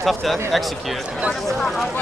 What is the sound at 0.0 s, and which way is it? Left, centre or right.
Speech, centre.